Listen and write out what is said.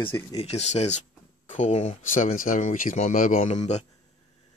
It just says call so and so, which is my mobile number.